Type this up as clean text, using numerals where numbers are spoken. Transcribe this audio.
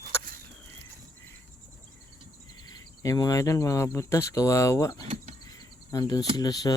Eh mga idol, mga butas, kawawa. Andun sila sa